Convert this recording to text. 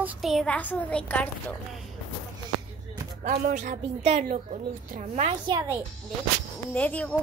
Pedazos de cartón. Vamos a pintarlo con nuestra magia de Diego.